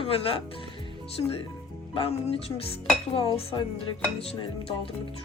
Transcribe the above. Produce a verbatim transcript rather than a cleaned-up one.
Muhtemelen. Şimdi ben bunun için bir spatula alsaydım direkt bunun içine elimi daldırmak.